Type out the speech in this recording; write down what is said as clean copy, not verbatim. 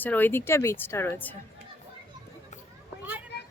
আর ওই দিকটা বিচটা রয়েছে।